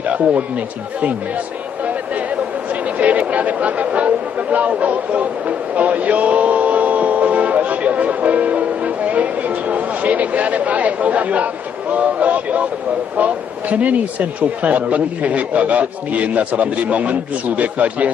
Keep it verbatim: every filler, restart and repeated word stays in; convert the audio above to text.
Coordinating things. Can any central planner 어떤 계획가가 비엔나 사람들이 먹는 수백 가지의